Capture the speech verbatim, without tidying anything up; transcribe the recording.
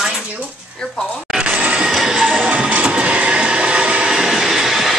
You. Your poem?